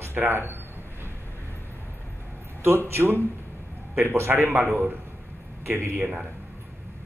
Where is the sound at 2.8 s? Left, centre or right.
Right.